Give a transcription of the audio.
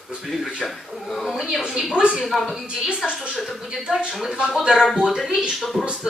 Господин Гречаный. Мы не просим, нам интересно, что же это будет дальше. Мы 2 года работали, и что просто.